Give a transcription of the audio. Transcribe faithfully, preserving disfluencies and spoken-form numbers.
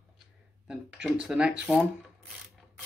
Then jump to the next one.